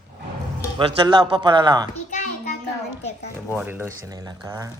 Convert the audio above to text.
बरं चल, लाव, पप्पाला लावा. ती काय काका म्हणते का? हे बॉडी लोशन आहे ना का?